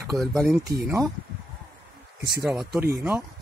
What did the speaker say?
Arco del Valentino, che si trova a Torino.